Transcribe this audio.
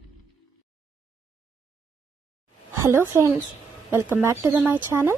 Hello friends, welcome back to my channel.